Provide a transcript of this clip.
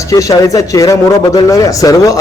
शाळेचा चेहरा मोहरा बदलणाऱ्या सर्व.